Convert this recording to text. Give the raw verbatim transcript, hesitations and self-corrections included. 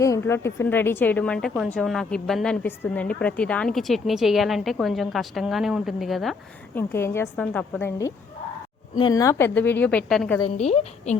ఇంట్లో tiffin ready చేయడం అంటే కొంచెం నాకు ఇబ్బంది అనిపిస్తుందండి. ప్రతి దానికి చట్నీ చేయాలంటే కొంచెం కష్టంగానే ఉంటుంది కదా, ఇంకేం చేస్తాం, తప్పదండి. నిన్న పెద్ద వీడియో పెట్టాను కదండి.